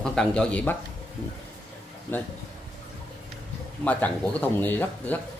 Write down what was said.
Phân tầng cho dễ bắt. Đây, ma trận của cái thùng này rất rất.